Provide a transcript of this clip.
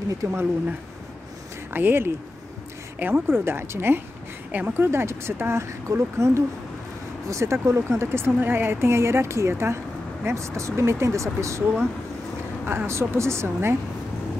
Submeter uma aluna a ele é uma crueldade, né? É uma crueldade, porque você tá colocando a questão, tem a hierarquia, tá? Né? Você tá submetendo essa pessoa à sua posição, né?